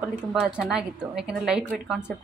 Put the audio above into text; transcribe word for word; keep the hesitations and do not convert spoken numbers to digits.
ಅಲ್ಲಿ ತುಂಬ ಚೆನ್ನಾಗಿತ್ತು, ಯಾಕೆಂದರೆ light weight concept.